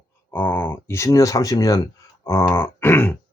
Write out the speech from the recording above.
20년, 30년.